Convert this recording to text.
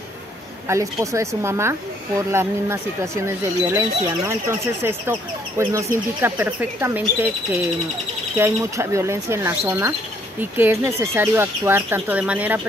Al esposo de su mamá por las mismas situaciones de violencia, ¿no? Entonces esto pues nos indica perfectamente que hay mucha violencia en la zona y que es necesario actuar tanto de manera